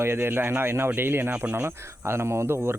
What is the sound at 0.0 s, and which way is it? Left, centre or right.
Speech, right.